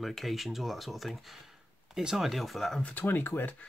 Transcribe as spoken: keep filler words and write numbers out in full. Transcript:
Locations, all that sort of thing. It's ideal for that, and for twenty quid,